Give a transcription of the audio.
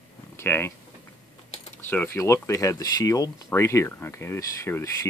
Okay, so if you look, they had the shield right here. Okay, this show the shield.